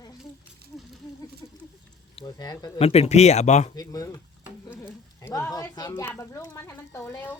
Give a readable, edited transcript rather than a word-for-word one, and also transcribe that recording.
บ่แสน มันเป็นเพลี้ยบ่ พิษมึง ให้ บ่ เอิ้นพ่อ เอ้ย ฉีดยาบำรุงมันให้มันโตเร็ว